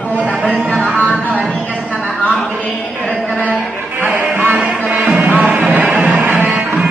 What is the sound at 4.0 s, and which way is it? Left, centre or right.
Music, right.